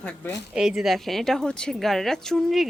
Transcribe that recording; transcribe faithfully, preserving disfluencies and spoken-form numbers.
থাকবে। এই যে দেখেন, এটা হচ্ছে গাড়িরা চুনরি।